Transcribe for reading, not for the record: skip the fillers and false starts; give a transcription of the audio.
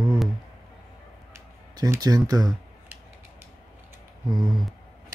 尖尖的。